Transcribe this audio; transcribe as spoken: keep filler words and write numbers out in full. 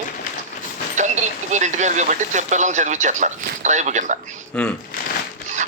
తండ్రి ఇంటి పేరు ఇంటి పేరు కాబట్టి పిల్లల్ని చదివించేస్తున్నారు ట్రైబ్ కింద. ఉమ్.